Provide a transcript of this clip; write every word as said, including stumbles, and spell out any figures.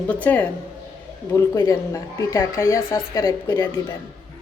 বুঝছেন? ভুল কইরেন না, পিঠা খাইয়া সাবস্ক্রাইব কইরা দিবেন।